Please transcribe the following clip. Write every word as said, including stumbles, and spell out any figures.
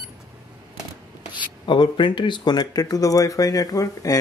Our printer is connected to the Wi-Fi network and